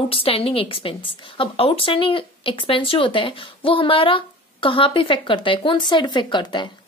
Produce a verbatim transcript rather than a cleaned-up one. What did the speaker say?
Outstanding expense. अब outstanding expense जो होता है वो हमारा कहाँ पे इफेक्ट करता है, कौन सा साइड इफेक्ट करता है?